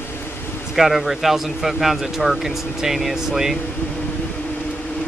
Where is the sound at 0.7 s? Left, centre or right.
Centre.